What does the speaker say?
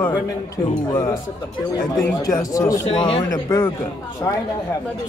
To, I think, Justice Warren a burger.